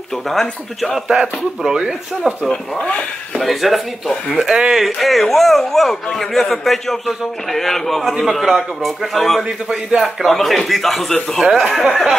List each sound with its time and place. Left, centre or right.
0.1 s speech: centre
0.9 s speech: centre
2.8 s speech: left
3.3 s a man's voice: centre
4.4 s speech: centre
4.8 s a man's voice: centre
11.4 s a man's voice: centre